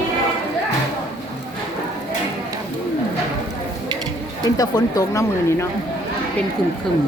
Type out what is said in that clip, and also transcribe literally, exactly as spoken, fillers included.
เป็นตะฝนตกเนาะมือนี่เนาะเป็นครึมๆ